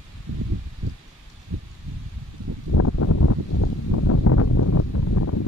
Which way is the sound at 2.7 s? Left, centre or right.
Left.